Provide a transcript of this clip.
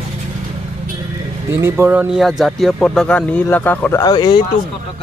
তিনিবৰণীয়া জাতীয় পতাকা, নীল আকাশ আৰু এইটো।